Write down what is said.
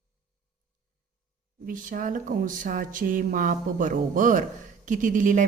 विशाल कंसाचे माप बरोबर किती दिलेलं आहे?